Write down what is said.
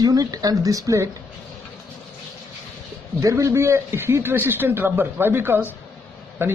Unit and this plate, there will be a heat resistant rubber. Why? Because when